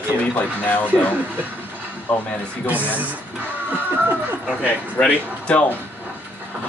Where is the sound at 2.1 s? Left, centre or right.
Left.